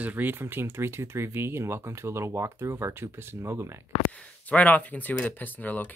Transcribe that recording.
This is Reed from Team 323V, and welcome to a little walkthrough of our two-piston MogaMech. So right off, you can see where the pistons are located.